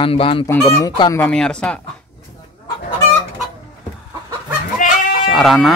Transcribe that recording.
Bahan-bahan penggemukan pemirsa. Sarana.